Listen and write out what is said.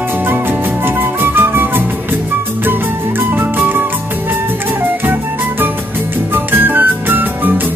(no speech)